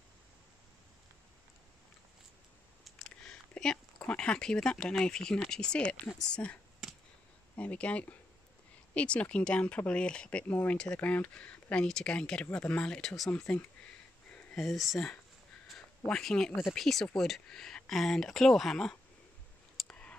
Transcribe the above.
But yeah, quite happy with that. Don't know if you can actually see it. Let's there we go. Needs knocking down probably a little bit more into the ground, but I need to go and get a rubber mallet or something, as whacking it with a piece of wood and a claw hammer.